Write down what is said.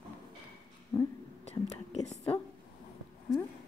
응? 잠 다 깼어? 응?